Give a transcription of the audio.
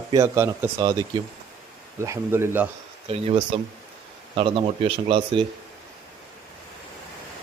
ഹാപ്പിയാക്കാനൊക്കെ സാധിക്കും. അൽഹംദുലില്ലാ, കഴിഞ്ഞ ദിവസം നടന്ന മോട്ടിവേഷൻ ക്ലാസ്സിൽ.